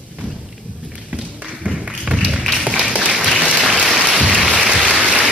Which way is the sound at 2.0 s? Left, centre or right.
Centre.